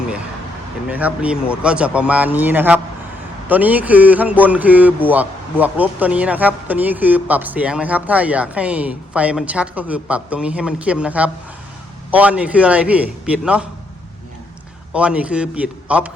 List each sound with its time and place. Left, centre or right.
0.9 s speech: centre
14.9 s speech: centre